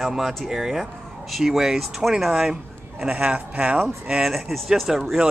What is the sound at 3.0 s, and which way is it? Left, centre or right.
Speech, right.